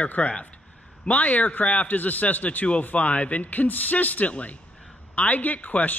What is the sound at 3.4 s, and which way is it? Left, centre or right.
Speech, left.